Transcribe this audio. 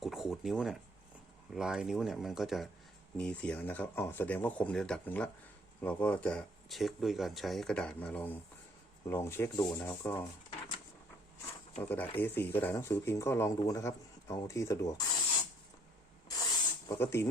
ขูดนิ้วเนี่ย ลายนิ้วเนี่ยมันก็จะมีเสียงนะครับอ๋อแสดงว่าคมในระดับหนึ่งละ เราก็จะเช็คด้วยการใช้กระดาษมา ลองเช็คดูนะครับ ก็ กระดาษ A4 กระดาษหนังสือพิมพ์ก็ลองดูนะครับ เอาที่สะดวก ปกติ